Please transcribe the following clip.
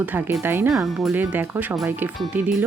থাকে, তাই না? বলে দেখো সবাইকে ফুটি দিল।